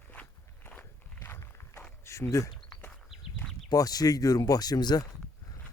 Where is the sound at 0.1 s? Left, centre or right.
Left.